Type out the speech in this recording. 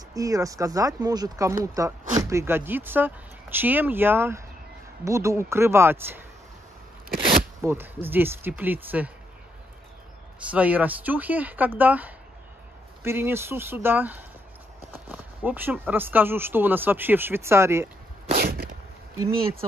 И рассказать, может, кому-то и пригодится, чем я буду укрывать вот здесь в теплице свои растюхи, когда перенесу сюда. В общем, расскажу, что у нас вообще в Швейцарии имеется.